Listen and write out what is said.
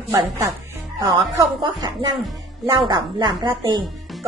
Bệnh tật, họ không có khả năng lao động làm ra tiền.